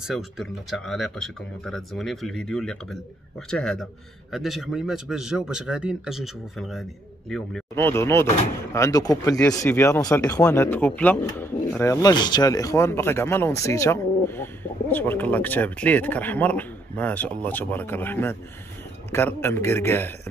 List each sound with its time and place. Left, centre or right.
0.0 s a man's voice: centre